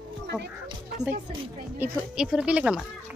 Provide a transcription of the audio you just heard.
ओमफ्राय बेफोर बेलेग नामा?